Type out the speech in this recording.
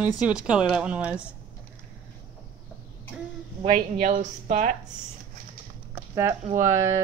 Let me see which color that one was. White and yellow spots. That was.